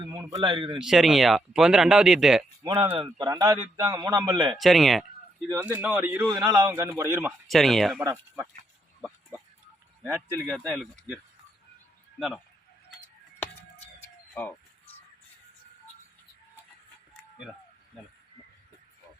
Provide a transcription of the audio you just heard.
மூணு பல்லா இருக்குது. சரிங்கய்யா. இப்போ வந்து ரெண்டாவது ஈத்து. மூணாவது, இப்போ ரெண்டாவது ஈத்து தாங்க, மூணாம் பல்லு. சரிங்க. இது வந்து இன்னும் ஒரு 20 நாள் ஆகும் கண்ணு போட. இருமா. சரிங்கய்யா. படா, பா பா பா. மேய்ச்சலுக்கு தான் இழுக்கும். இரு, இந்தாண்ணா. ஓ, இரு, இந்தாண்ணா.